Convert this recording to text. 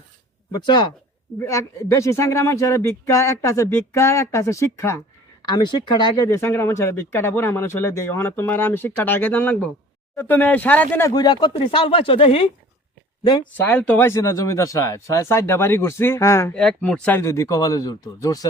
বুঝছো? বেশি সাংগ্রা মানুষের ভিক্ষা, একটা আছে ভিক্ষা, একটা আছে শিক্ষা। আমি শিক্ষাটা আগে দিই, সাংগ্রা মানুষের ভিক্ষাটা বুড়া মানুষ হলে দিই। ওখানে তোমার আমি শিক্ষাটা আগে দেন লাগবো। তো তুমি সারাদিনে ঘুরা কতরি চাল পাইছো দেখি দে। চাইল তো পাইছি না জমিদার সাহেব, সাড়ে চারটা বাড়ি করছি। হ্যাঁ। এক মুঠ চাইল যদি কপালে জুড়তো জোরছে।